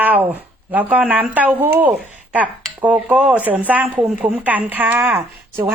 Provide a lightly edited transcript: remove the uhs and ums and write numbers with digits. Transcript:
ว แล้วก็น้ำเต้าหู้กับโกโก้เสริมสร้างภูมิคุ้มกันค่ะสุข